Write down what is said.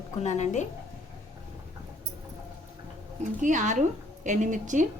పెట్టుకున్నానండి. ఇంక 6 ఎండుమిర్చి.